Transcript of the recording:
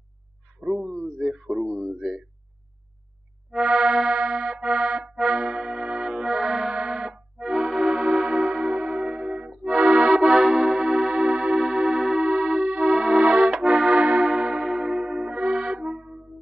Frunze, frunze.